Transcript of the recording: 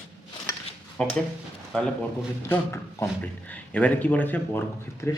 ওকে, তাহলে বর্গক্ষেত্র কমপ্লিট। এবারে কি বলেছে? বর্গক্ষেত্রের